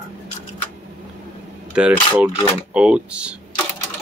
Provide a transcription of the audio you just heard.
That is called John Oates.